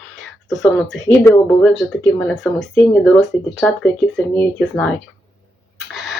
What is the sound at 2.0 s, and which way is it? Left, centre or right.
Speech, centre.